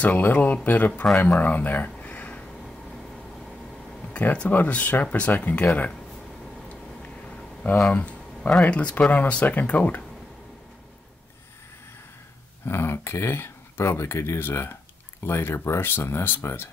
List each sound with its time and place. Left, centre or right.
0.0 s speech: left
4.1 s speech: left
7.0 s a sound: left
7.9 s speech: left
12.6 s speech: left